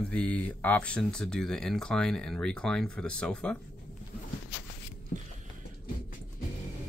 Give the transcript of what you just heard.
The option to do the incline and recline for the sofa.